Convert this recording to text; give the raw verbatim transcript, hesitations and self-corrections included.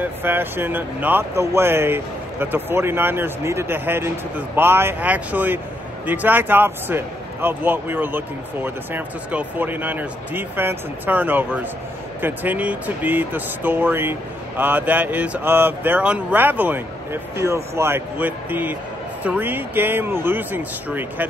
Fashion, not the way that the forty-niners needed to head into the bye. Actually, the exact opposite of what we were looking for. The San Francisco forty-niners defense and turnovers continue to be the story uh, that is of their unraveling, it feels like, with the three-game losing streak heading.